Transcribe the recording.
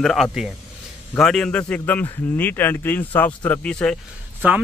अंदर आते हैं। गाड़ी अंदर से एकदम neat and clean, साफ सुथरा पीस है। सामने।